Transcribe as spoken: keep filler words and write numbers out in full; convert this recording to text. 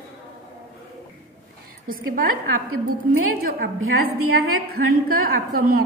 उसके बाद आपके बुक में जो अभ्यास दिया है खंड का आपका।